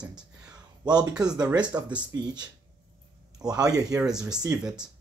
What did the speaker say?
Well, because the rest of the speech, or how your hearers receive it,